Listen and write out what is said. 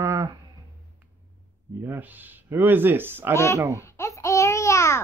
Yes. Who is this? I don't know. It's Ariel.